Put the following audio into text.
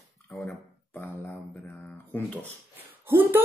Ahora palabra juntos. Juntos.